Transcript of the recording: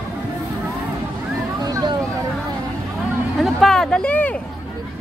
Ano pa? Dali!